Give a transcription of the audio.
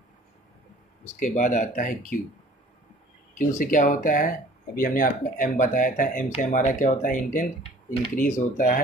उसके बाद आता है क्यू। क्यू से क्या होता है, अभी हमने आपको एम बताया था, एम से हमारा क्या होता है, इंटेंट इंक्रीज होता है।